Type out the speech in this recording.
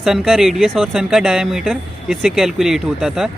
सन का रेडियस और सन का डायमीटर इससे कैलकुलेट होता था।